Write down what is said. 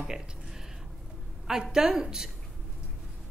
I don't.